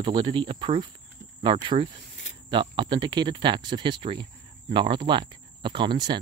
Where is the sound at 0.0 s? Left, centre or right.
Centre.